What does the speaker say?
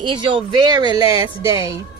Is your very last day.